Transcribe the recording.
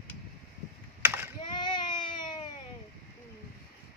เย้